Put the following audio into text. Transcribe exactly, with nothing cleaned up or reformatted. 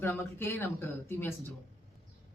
நமக்கே நமக்கு தீமையா செஞ்சிருவோம்.